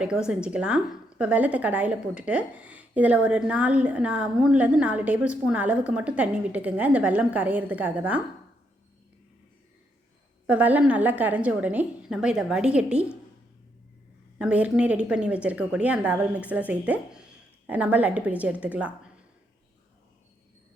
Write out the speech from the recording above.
வரைக்கும் செஞ்சுக்கலாம். இப்போ வெல்லத்தை கடாயில் போட்டுட்டு இதில் ஒரு 3லேருந்து 4 டேபிள் ஸ்பூன் அளவுக்கு மட்டும் தண்ணி விட்டுக்குங்க. இந்த வெல்லம் கரையிறதுக்காக தான். இப்போ வெல்லம் நல்லா கரைஞ்ச உடனே நம்ம இதை வடிகட்டி நம்ம ஏற்கனவே ரெடி பண்ணி வச்சுருக்கக்கூடிய அந்த அவல் மிக்ஸில் சேர்த்து நம்ம லட்டு பிடிச்சு எடுத்துக்கலாம்.